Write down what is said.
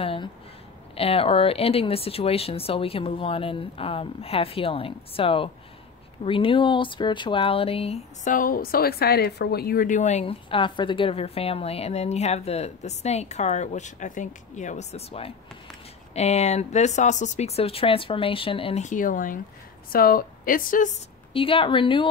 Or ending the situation so we can move on and have healing. So renewal, spirituality. So excited for what you are doing for the good of your family. And then you have the snake card, which I think, yeah, it was this way. And this also speaks of transformation and healing. So it's just, you got renewal.